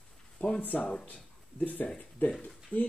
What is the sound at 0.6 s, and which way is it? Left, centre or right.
Speech, left.